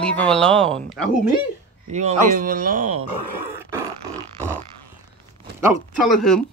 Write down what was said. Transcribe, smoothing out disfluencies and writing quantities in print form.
Leave him alone. Who, me? You gonna leave him alone. I was telling him.